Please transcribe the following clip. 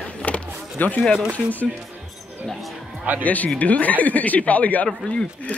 Don't you have those shoes too? No. I guess you do. She probably got it for you.